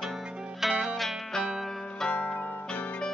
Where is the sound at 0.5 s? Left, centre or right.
Centre.